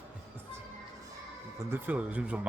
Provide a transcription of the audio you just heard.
권 대표가 요즘 좀.